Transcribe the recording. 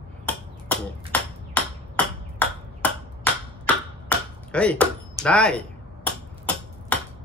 นี่ เฮ้ย ได้